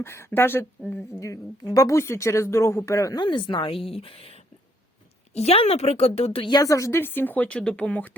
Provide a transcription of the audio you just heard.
Даже бабусю через дорогу ну, не знаю. Я, наприклад, я завжди всім хочу допомогти.